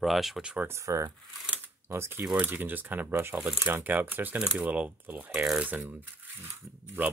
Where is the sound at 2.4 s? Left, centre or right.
Right.